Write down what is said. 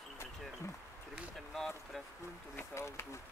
De ceruri, trimite-ne harul Preasfântului Tău Duh.